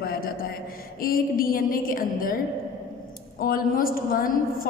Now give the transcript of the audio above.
पाया जाता है। एक डीएनए के अंदर ऑलमोस्ट 1।